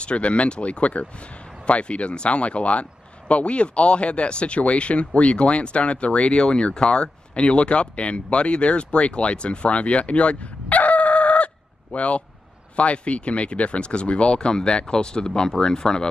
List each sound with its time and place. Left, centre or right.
0.0 s speech: left
6.3 s speech: left